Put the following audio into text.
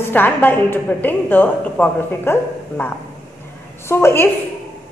Understand by interpreting the topographical map. So if